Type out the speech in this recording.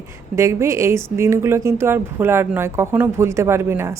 দেখবি এই দিনগুলো কিন্তু আর ভোলার নয়, কখনো ভুলতে পারবি না।